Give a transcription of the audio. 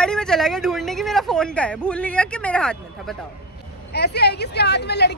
गाड़ी में चला गया ढूंढने की मेरा फोन का है, भूल गया कि मेरे हाथ में था। बताओ ऐसे है कि इसके हाथ में लड़की।